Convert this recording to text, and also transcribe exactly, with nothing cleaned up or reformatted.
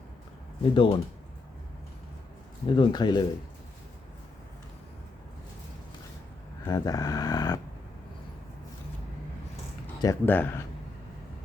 ไม่โดน ไม่โดนใครเลย ห้าดาบ แจ็คดาบ